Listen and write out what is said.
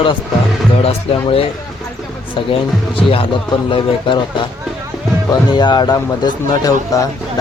असता, जड असल्यामुळे सगळ्यांची हालत पण लय बेकार होता. पण या आडामध्येच न ठेवता.